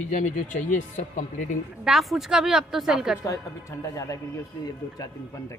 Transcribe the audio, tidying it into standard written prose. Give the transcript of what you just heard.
Pizza में जो चाहिए सब कंप्लीटिंग। डाब फुचका भी अब तो सेल करते हैं। अभी ठंडा ज़्यादा गिर गया, इसलिए 2-4 दिन बंद।